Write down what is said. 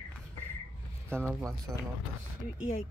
Están las manzanotas. Y hay